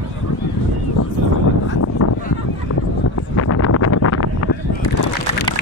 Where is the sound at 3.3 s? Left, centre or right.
Left.